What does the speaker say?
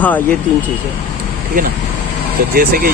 हाँ, ये तीन चीज़ें, ठीक है ना। तो जैसे कि।